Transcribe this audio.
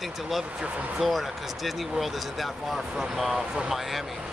Thing to love if you're from Florida, because Disney World isn't that far from Miami.